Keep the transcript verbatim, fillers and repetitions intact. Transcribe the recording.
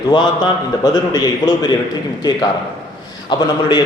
துவா தான் இந்த பத்ருடைய இவ்வளவு பெரிய வெற்றிக்கு முக்கிய காரணம். அப்ப நம்மளுடைய.